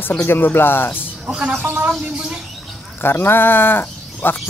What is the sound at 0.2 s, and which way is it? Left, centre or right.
Speech, left.